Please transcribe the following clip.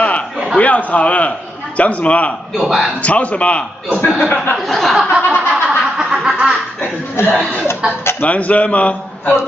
不要吵了，讲什么啊？ 600。吵什么？ 600。男生吗？